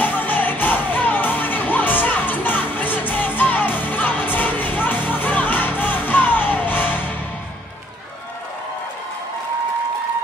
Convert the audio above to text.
Never let it go. You only get one shot. Do not miss your chance to grow. This opportunity comes once in a lifetime.